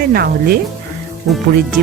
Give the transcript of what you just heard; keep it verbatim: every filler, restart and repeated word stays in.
না হলে উপরের যে।